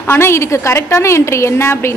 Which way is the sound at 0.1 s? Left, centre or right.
Left.